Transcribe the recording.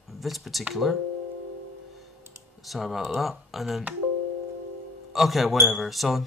this particular. Sorry about that. And then, okay, whatever. So